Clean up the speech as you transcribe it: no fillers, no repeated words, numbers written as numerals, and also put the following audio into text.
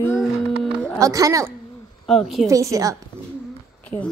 Kind of Oh, Q. Face it up. Q.